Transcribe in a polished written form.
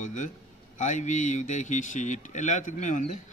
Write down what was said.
I, we, you, they, he, she, it எல்லாத்துக்குமே வந்து.